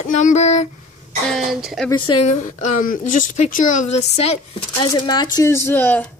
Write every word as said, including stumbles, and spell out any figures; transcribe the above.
Number and everything. Um, just a picture of the set as it matches the.